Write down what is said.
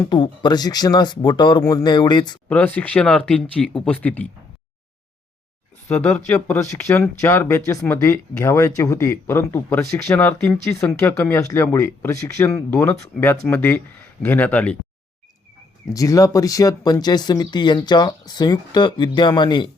परंतु प्रशिक्षणास बोटावर मोजण्याएवढेच प्रशिक्षणार्थींची उपस्थिती. सदरचे प्रशिक्षण चार बॅचेसमध्ये घ्यावयाचे होते, परंतु प्रशिक्षणार्थींची संख्या कमी असल्यामुळे प्रशिक्षण दोनच बॅचमध्ये घेण्यात आले. जिल्हा परिषद, पंचायत समिती यांच्या संयुक्त विद्यमाने.